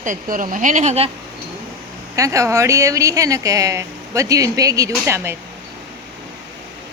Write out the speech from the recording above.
જ કરો હે ને હગા, કારણ કે હળી એવડી હે ને કે બધી ભેગી જ ઉતામે.